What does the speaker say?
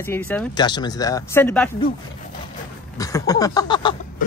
1987. Dash him into the air. Send it back to Duke.